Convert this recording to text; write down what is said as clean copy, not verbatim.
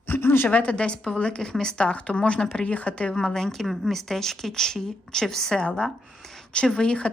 Живете десь по великих містах, то можна приїхати в маленькі містечки чи в села, чи виїхати.